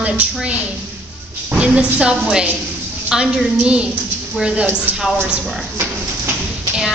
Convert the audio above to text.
The train in the subway underneath where those towers were.